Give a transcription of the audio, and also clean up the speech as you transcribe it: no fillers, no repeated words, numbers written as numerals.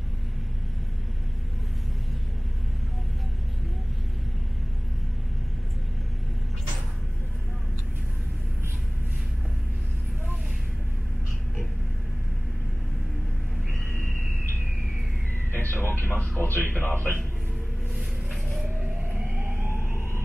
電車動きます。ご注意ください。